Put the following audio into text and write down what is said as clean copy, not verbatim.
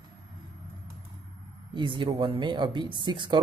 E01 में अभी 6 करो।